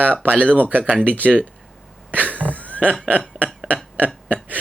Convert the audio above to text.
പലതുമൊക്കെ കണ്ടിച്ച്.